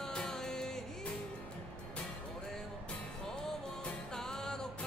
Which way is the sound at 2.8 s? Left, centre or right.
Centre.